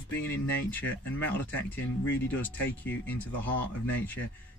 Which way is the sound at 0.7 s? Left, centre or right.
Centre.